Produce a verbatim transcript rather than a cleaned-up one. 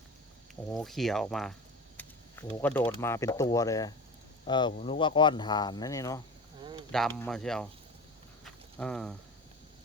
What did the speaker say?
โอ้โหเขี่ยออกมา โอ้โหกระโดดมาเป็นตัวเลย เออ ผมนึกว่าก้อนถ่านนะนี่เนาะ ดำมาเชียว เออ